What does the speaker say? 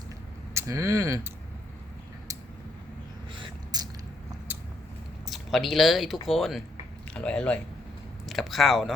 พอดีเลยทุกคน อร่อยอร่อย กับข้าวเนาะ